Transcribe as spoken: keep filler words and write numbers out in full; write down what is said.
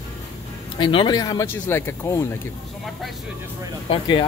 And normally, how much is like a cone? Like if So my prices are just right up there. Okay.